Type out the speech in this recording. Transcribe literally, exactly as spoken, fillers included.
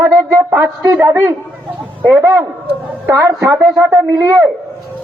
আমাদের যে পাঁচটি দাবি এবং তার সাথে সাথে মিলিয়ে।